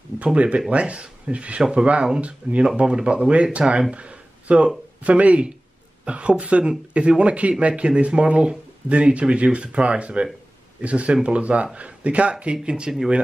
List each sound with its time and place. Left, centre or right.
0.2 s speech: right
2.6 s speech: centre
3.9 s a sound: right
5.0 s speech: right